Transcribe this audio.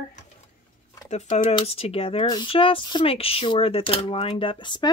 The photos together just to make sure that they're lined up, especially.